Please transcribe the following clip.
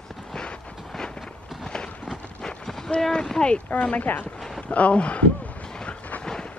They aren't tight around my calf. Oh.